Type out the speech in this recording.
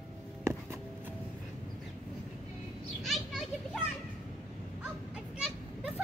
I know you behind. Oh, I forgot the.